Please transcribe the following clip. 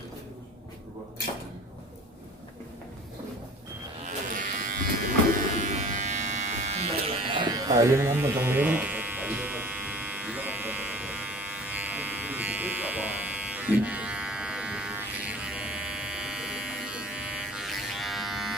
아, 얘는 한번 정리해드릴게요.